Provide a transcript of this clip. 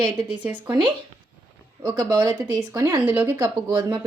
అయితే తీసేసుకొని ఒక బౌల్ అయితే తీసుకొని అందులోకి కప్పు గోధుమ.